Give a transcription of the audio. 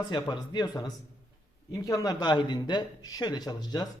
Nasıl yaparız diyorsanız imkanlar dahilinde şöyle çalışacağız.